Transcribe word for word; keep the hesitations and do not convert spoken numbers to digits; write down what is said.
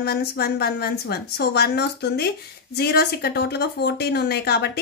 Ones one one ones one, so one వస్తుంది. Zeros ఇక్కడ టోటల్గా ఫోర్టీన్ ఉన్నాయి కాబట్టి.